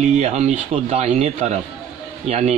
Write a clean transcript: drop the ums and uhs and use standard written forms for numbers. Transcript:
लिए हम इसको दाहिने तरफ यानी।